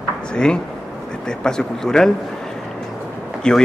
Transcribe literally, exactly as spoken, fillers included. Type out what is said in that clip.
¿Sí? De este espacio cultural. Y hoy